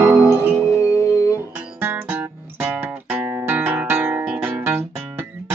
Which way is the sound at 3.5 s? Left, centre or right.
Right.